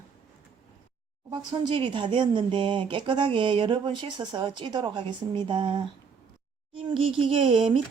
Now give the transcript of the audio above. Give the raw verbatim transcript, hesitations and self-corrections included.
호박 손질이 다 되었는데 깨끗하게 여러 번 씻어서 찌도록 하겠습니다. 찜기 기계에 밑